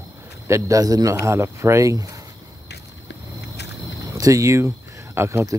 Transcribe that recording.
that doesn't know how to pray to you. I come to